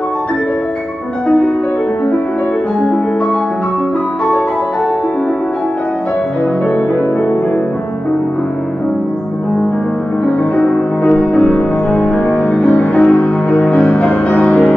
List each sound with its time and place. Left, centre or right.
10.2 s music: left
11.1 s music: left